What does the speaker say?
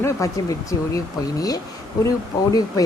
పచ్చిమిర్చి ఉడికిపోయినాయి. ఉడికిపోయిన.